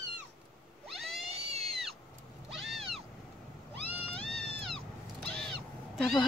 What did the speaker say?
Der var.